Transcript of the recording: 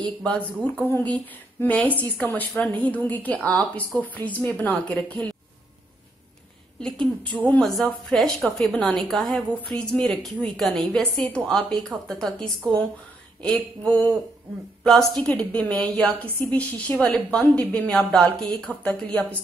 एक बात जरूर कहूंगी, मैं इस चीज का मशवरा नहीं दूंगी कि आप इसको फ्रिज में बना के रखें, लेकिन जो मजा फ्रेश कफे बनाने का है वो फ्रिज में रखी हुई का नहीं। वैसे तो आप एक हफ्ता तक इसको एक वो प्लास्टिक के डिब्बे में या किसी भी शीशे वाले बंद डिब्बे में आप डाल के एक हफ्ता के लिए आप इसको।